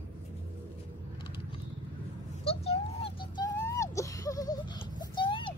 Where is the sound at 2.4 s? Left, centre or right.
Left.